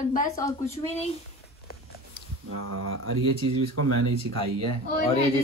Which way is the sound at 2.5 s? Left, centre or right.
Right.